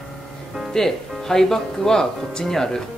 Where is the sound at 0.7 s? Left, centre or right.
Centre.